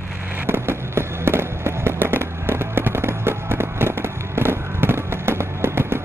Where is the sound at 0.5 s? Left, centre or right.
Right.